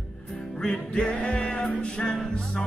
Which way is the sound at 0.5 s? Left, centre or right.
Centre.